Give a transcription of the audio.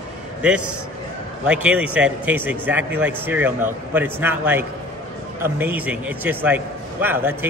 This, like Kaylee said, it tastes exactly like cereal milk, but it's not like amazing. It's just like, wow, that tastes